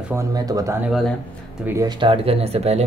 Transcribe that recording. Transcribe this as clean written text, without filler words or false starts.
Phone में, तो बताने वाले हैं। तो वीडियो स्टार्ट करने से पहले।